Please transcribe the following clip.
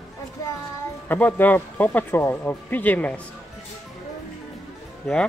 About the Paw Patrol or PJ Masks. Yeah?